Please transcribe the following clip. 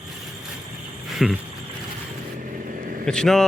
지나.